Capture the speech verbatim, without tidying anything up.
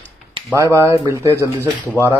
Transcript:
Bye bye, मिलते हैं जल्दी से दोबारा।